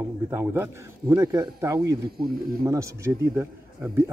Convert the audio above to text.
بتعويضات. هناك تعويض يكون المناصب جديدة.